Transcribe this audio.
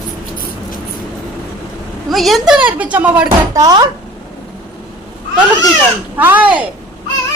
నువ్వు ఎంత నేర్పించమ్మా వాడికట్ట తలుపు తీయటానికి. హాయ్.